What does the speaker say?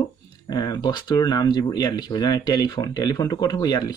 বস্তুৰ নাম যিবোৰ ইয়াত লিখিব, যেনে টেলিফোন, টেলিফোনটো ক'ত হ'ব? ইয়াত লিখিব।